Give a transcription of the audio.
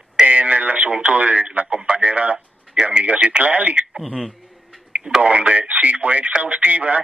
En el asunto de la compañera y amiga Citlali, donde sí fue exhaustiva.